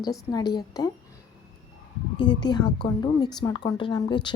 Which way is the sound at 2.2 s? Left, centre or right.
Centre.